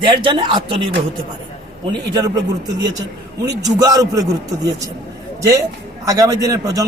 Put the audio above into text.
দেশ যেন আত্মনির্ভর হতে পারে, উনি এটার উপরে গুরুত্ব দিয়েছেন। উনি যুগার উপরে গুরুত্ব দিয়েছেন যে আগামী দিনের প্রজন্ম।